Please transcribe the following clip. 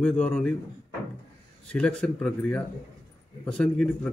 ઉમેદવારોની સિલેક્શન પ્રક્રિયા, પસંદગીની.